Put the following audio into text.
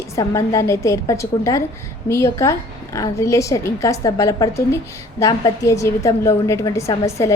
సంబంధాన్ని అయితే ఏర్పరచుకుంటారు. మీ యొక్క రిలేషన్ ఇంకాస్త బలపడుతుంది. దాంపత్య జీవితంలో ఉండేటువంటి సమస్యలు.